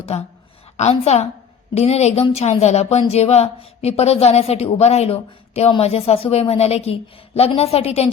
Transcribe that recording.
होता. आमचा डिनर एकदम छान झाला, पण जेव्हा मी परत जाण्यासाठी उभा राहिलो तेव्हा माझ्या सासूबाई म्हणाल्या की लग्नासाठी त्यांच्या.